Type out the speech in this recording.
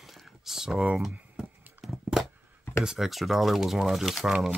So this extra dollar was one I just found on